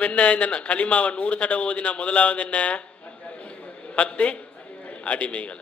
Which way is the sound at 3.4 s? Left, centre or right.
Left.